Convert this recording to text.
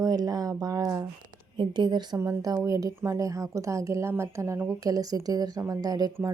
ಎಲ್ಲ ಭಾಳ ಇದ್ದಿದ್ರ ಸಂಬಂಧ ಅವು ಎಡಿಟ್ ಮಾಡಿ ಹಾಕೋದಾಗಿಲ್ಲ. ಮತ್ತು ನನಗೂ ಕೆಲಸ ಇದ್ದಿದ್ರ ಸಂಬಂಧ ಎಡಿಟ್.